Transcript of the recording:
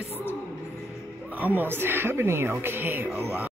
Almost happening okay a lot.